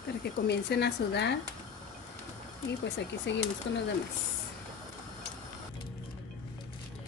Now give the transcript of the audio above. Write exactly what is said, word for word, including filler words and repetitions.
Para que comiencen a sudar. Y pues aquí seguimos con los demás.